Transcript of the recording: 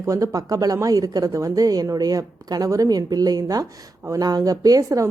வந்து பக்கபலமாக இருக்கிறது வந்து என்னுடைய கணவரும் என் பிள்ளையும் தான். நாங்கள் பேசுகிற.